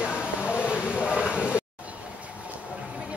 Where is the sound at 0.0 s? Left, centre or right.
Centre.